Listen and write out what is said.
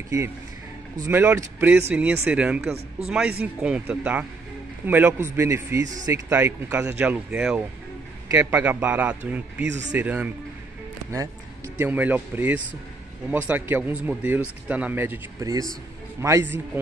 Aqui, os melhores preços em linhas cerâmicas, os mais em conta, tá? O melhor custo-benefício, você que tá aí com casa de aluguel, quer pagar barato em um piso cerâmico, né? Que tem o melhor preço. Vou mostrar aqui alguns modelos que tá na média de preço, mais em conta.